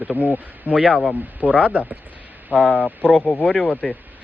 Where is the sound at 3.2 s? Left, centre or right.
Left.